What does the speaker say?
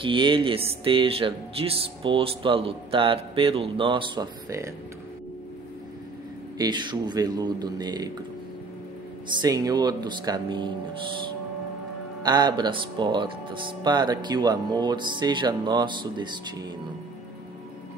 Que ele esteja disposto a lutar pelo nosso afeto. Exu Veludo Negro, Senhor dos caminhos, abra as portas para que o amor seja nosso destino.